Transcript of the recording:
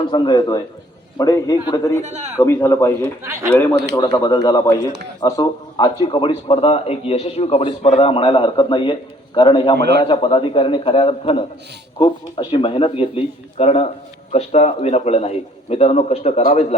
संघ येतोय, म्हणजे हे कुठेतरी कमी झालं पाहिजे, वेळेमध्ये थोडासा बदल झाला पाहिजे. असो, आजची कबड्डी स्पर्धा एक यशस्वी कबड्डी स्पर्धा म्हणायला हरकत नाहीये, कारण ह्या मंडळाच्या पदाधिकाऱ्यांनी खऱ्या अर्थानं खूप अशी मेहनत घेतली, कारण कष्टाविना फळ नाही मित्रांनो, कष्ट करावेच.